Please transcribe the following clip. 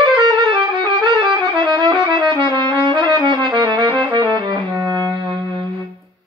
(no speech)